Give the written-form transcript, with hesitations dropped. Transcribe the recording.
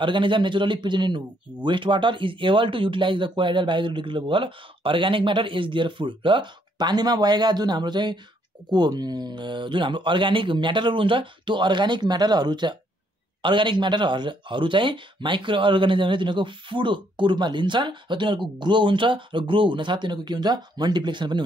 Organism naturally present in waste water is able to utilize the colloidal biodegradable organic matter as their food. र पानीमा भएका जुन हाम्रो चाहिँ जुन हाम्रो अर्ग्यानिक म्याटरहरू हुन्छ, त्यो अर्ग्यानिक म्याटरहरू चाहिँ माइक्रो अर्गानिजमले तिनीहरूको फुडको रूपमा लिन्छन् र तिनीहरूको ग्रो हुन्छ र ग्रो हुन साथ तिनीहरूको के हुन्छ, मल्टिप्लिकेसन पनि।